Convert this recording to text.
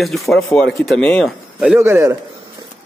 De fora a fora aqui também, ó. Valeu, galera.